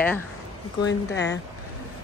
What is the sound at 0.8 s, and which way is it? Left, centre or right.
Speech, left.